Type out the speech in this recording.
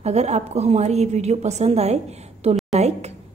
अगर आपको हमारी ये वीडियो पसंद आए तो लाइक,